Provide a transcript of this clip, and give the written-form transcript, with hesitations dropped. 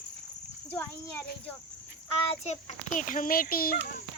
જો અહીંયા રહી, જો આ છે પાકી ટમેટી.